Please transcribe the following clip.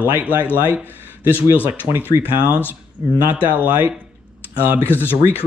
Light, light, light. This wheel's like 23 pounds, not that light, because it's a